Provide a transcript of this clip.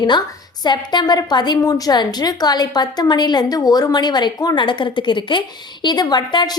September 13 அன்று காலை 10 மணிலேருந்து 1 மணி வரைக்கும் நடக்கிறதுக்கு இருக்குது. இது வட்டாட்சி.